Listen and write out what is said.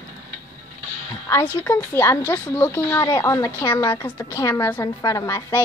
As you can see, I'm just looking at it on the camera because the camera's in front of my face.